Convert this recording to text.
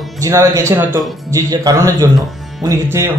যেনারা গেছেন হয়তো যে যে কারণের জন্য উনি যেতে।